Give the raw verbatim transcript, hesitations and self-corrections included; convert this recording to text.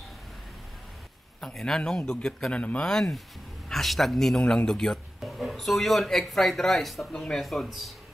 Tangina, nong, dugyot ka na naman. Hashtag ninong lang dugyot. So yun, egg fried rice, tatlong methods.